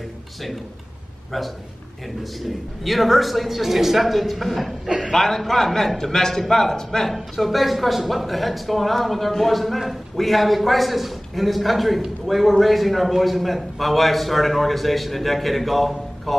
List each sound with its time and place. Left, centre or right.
2.8 s speech: centre
4.8 s a man's voice: right
5.1 s a man's voice: centre
7.3 s speech: centre